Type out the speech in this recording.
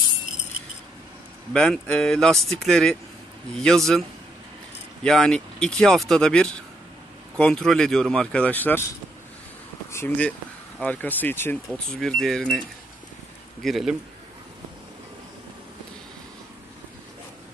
Ben lastikleri yazın, yani 2 haftada bir kontrol ediyorum arkadaşlar. Şimdi arkası için 31 değerini girelim.